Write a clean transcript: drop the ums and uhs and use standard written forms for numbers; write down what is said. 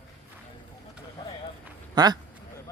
ฮะ